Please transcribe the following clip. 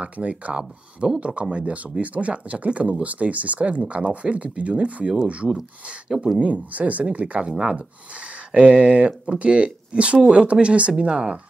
Máquina e cabo. Vamos trocar uma ideia sobre isso? Então já clica no gostei, se inscreve no canal, foi ele que pediu, nem fui eu, eu juro. Eu por mim, você nem clicava em nada. Porque isso eu também já recebi na